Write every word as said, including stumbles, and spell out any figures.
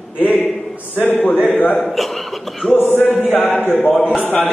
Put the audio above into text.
एक सेल को लेकर जो सेल भी आपके बॉडी।